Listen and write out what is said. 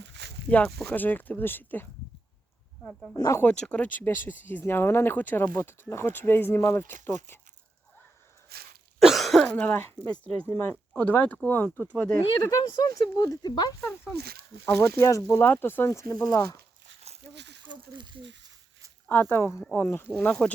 Як покажу, як ти будеш йти? А, там Вона хоче, коротше, щоб я щось її зняла. Вона не хоче працювати, вона хоче, щоб я її знімала в Тіктокі. Давай, швидко знімай. О, давай таку вон, тут води. Ні, та там сонце буде, ти бачиш, там сонце? А от я ж була, то сонце не була. Я хочу такого прийти. А там он, вона хоче.